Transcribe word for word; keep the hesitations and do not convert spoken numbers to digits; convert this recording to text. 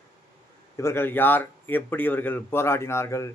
இவர்கள் யார், எப்படி இவர்கள் போராடினார்கள்?